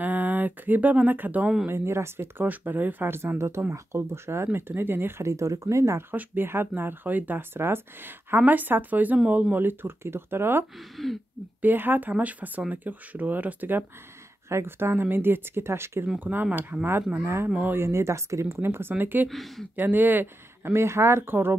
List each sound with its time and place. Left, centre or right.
0.0 s speech: right
1.7 s speech: right
2.4 s speech: right
5.2 s speech: right
6.1 s speech: right
11.0 s speech: centre
11.6 s speech: right
14.5 s speech: right
16.2 s speech: right
17.7 s speech: right
19.2 s speech: centre
19.7 s speech: right